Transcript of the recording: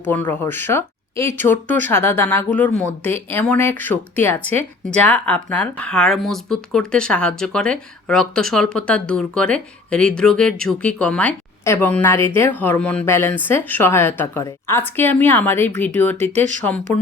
গোপন রহস্য। এই ছোট্ট সাদা দানাগুলোর মধ্যে এমন এক শক্তি আছে যা আপনার হাড় মজবুত করতে সাহায্য করে, রক্ত স্বল্পতা দূর করে, হৃদরোগের ঝুঁকি কমায় এবং নারীদের হরমোন ব্যালেন্সে সহায়তা করে। আজকে আমি আমার এই ভিডিওটিতে সম্পূর্ণ